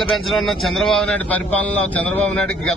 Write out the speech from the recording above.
పెంచడం చంద్రబాబు నాయుడు పరిపాలనలో చంద్రబాబు నాయుడు.